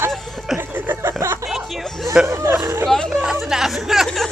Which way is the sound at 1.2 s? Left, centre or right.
Right.